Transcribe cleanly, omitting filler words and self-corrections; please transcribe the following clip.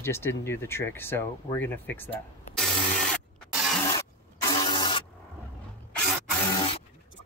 Just didn't do the trick, so we're gonna fix that.